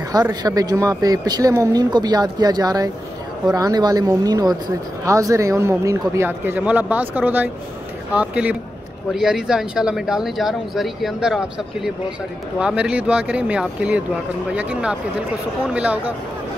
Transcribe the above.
हर शब जुमा पे पिछले मोमिनीन को भी याद किया जा रहा है और आने वाले मोमिनीन और हाज़िर हैं उन मोमिनीन को भी याद किया जाए। मौला अब्बास का रोज़ा है आपके लिए और ये अरीज़ा इंशाअल्लाह मैं डालने जा रहा हूँ ज़री के अंदर आप सबके लिए बहुत सारे। तो आप मेरे लिए दुआ करें, मैं आपके लिए दुआ करूँगा। यकीनन आपके दिल को सुकून मिला होगा।